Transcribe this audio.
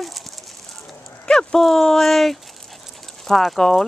Good boy. Paco.